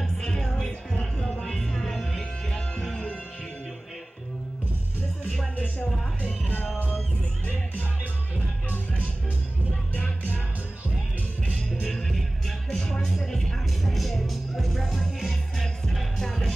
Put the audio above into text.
Tails and a pillbox hat. This is one to show off in, girls. The corset is accented with replicated snakeskin fabric.